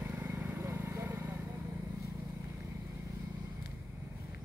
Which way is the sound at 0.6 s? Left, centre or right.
Right.